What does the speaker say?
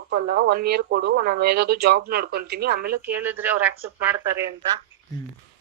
ಒಪ್ಪಲ್ಲ, one year ಕೊಡು, ನಾನು ಯಾವ್ದಾದ್ರು ಜಾಬ್ ನೋಡ್ಕೊಂತೀನಿ, ಆಮೇಲೆ ಕೇಳಿದ್ರೆ ಅವ್ರು ಆಕ್ಸೆಪ್ಟ್ ಮಾಡ್ತಾರೆ ಅಂತ.